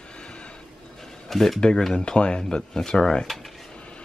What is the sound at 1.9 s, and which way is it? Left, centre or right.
Speech, centre.